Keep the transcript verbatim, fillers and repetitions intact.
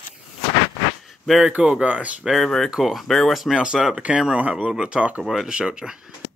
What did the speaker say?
Very cool, guys. Very, very cool. Bear with me. I'll set up the camera. We'll have a little bit of talk of what I just showed you.